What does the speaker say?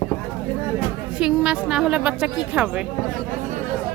শিং মাছ না হলে বাচ্চা কি খাবে?